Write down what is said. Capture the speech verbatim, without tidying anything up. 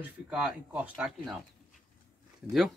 Ficar encostar aqui não. Entendeu?